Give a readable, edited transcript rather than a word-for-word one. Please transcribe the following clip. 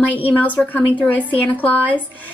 My emails were coming through as Santa Claus.